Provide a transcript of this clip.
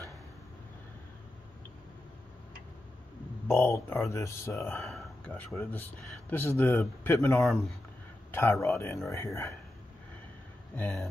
Bolt, or this, gosh, what is this? This is the pitman arm tie rod end right here. And